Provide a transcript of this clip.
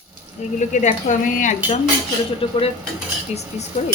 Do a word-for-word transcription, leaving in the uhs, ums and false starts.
এগুলোকে দেখো আমি একদম ছোটো ছোটো করে পিস পিস করে।